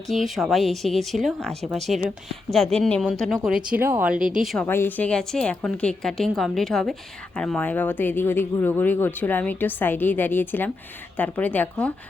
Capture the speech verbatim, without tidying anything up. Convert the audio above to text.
কি সবাই এসে গেছিলো, আশেপাশের যাদের নেমন্তন্ন করেছিল অলরেডি সবাই এসে গেছে। এখন cake cutting complete হবে। আর মায়ের বাবা তো এদিক ওদিক ঘুরোঘুরি করছিলো, আমি একটু সাইডেই দাঁড়িয়েছিলাম। তারপরে দেখো।